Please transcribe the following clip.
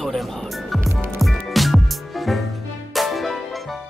So damn hot.